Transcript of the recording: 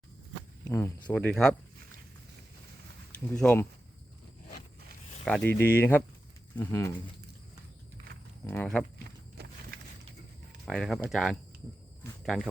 สวัสดีครับ คุณผู้ชม อากาศดีๆนะครับ อือหือ เอาละครับ ไปแล้วครับอาจารย์ อาจารย์